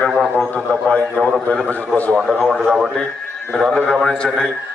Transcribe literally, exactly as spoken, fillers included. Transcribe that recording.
ప్రభుత్వం తప్ప ఇంకెవరు పేద ప్రజల కోసం అండగా ఉండరు. కాబట్టి మీరు అందరూ గమనించండి.